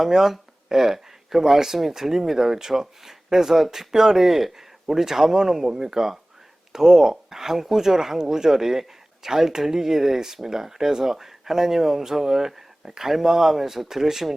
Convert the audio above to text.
하면 그 말씀이 들립니다. 그렇죠? 그래서 특별히 우리 잠언은 뭡니까? 더 한 구절 한 구절이 잘 들리게 되어 있습니다. 그래서 하나님의 음성을 갈망하면서 들으시면.